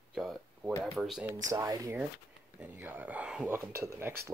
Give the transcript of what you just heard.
Got whatever's inside here, and you got welcome to the next